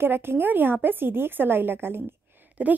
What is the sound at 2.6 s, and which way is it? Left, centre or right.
Speech, right.